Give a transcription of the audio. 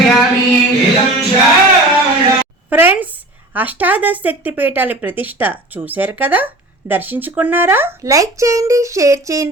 Friends, అష్టాదశ శక్తిపీఠాల ప్రతిష్ట చూశారు కదా, దర్శించుకున్నారా? లైక్ చేయండి, షేర్ చేయండి.